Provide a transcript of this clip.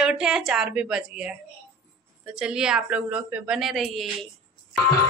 उठे हैं, 4 भी बज गया है। तो चलिए आप लोग ब्लॉग पे बने रहिए।